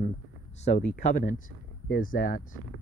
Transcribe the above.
So the covenant is that